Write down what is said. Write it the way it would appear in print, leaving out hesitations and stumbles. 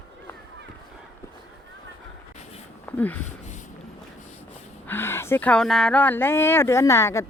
สิเข้าหน้าร้อนแล้ว เดือนหน้าก็